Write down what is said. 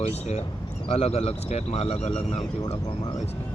હોય છે. અલગ અલગ સ્ટેટમાં અલગ અલગ નામથી ઓળખવામાં આવે છે.